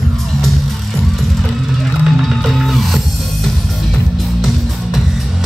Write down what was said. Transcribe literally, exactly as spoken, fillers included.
(no speech)